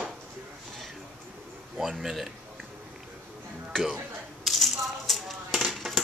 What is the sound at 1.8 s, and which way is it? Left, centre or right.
Speech, centre.